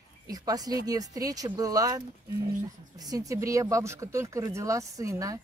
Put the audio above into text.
Их последняя встреча была в сентябре. Бабушка только родила сына.